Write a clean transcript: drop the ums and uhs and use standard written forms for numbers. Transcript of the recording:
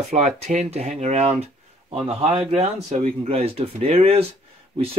Fly tend to hang around on the higher ground, so we can graze different areas. We